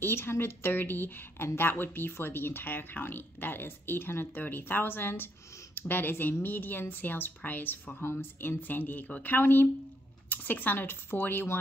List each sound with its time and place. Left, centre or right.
0.0 s speech: left